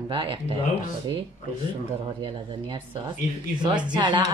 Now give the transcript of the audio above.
আমরা একটা একটা করি খুব সুন্দর করিয়া লাজানিয়ার সস, সস ছাড়া।